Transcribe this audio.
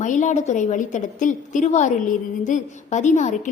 மயிலாடுதுறை வழித்தடத்தில் திருவாரூரிலிருந்து 16